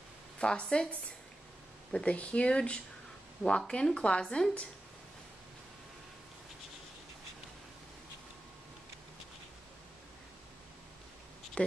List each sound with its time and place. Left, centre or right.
0.4 s speech: centre
1.9 s speech: centre
11.6 s speech: left